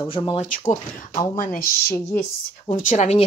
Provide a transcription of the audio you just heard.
Вже молочко, а у мене ще є. Вчора.